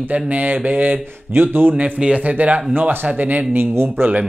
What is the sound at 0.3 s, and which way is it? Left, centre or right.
Speech, right.